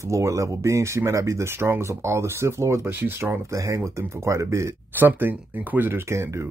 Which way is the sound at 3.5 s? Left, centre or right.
Right.